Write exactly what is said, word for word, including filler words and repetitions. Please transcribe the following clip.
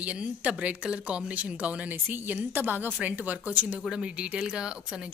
ఎంత bright colour combination gown అనేసి ఎంత బాగా ఫ్రంట్ వర్క్ వచ్చిందో కూడా మీరు డీటెయిల్గా ఒకసారి నేను.